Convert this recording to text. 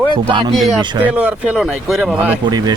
খুব আনন্দের বিষয়, তেল আর ফেলো নাই কইরে বাবা, ভালো পরিবেশ।